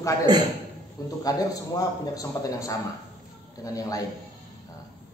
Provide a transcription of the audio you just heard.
Kader, untuk kader semua punya kesempatan yang sama dengan yang lain. Nah,